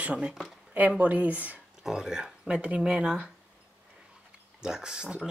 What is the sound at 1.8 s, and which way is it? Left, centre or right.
Speech, centre.